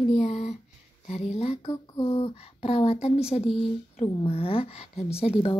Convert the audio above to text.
Dia dari Lacoco. Perawatan bisa di rumah dan bisa dibawa.